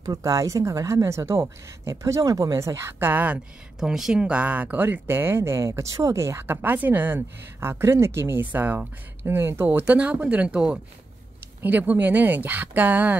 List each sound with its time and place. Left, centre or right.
0.0 s speech: right
3.8 s speech: centre
11.6 s speech: right